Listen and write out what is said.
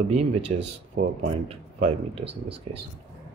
Beam, which is 4.5 meters in this case.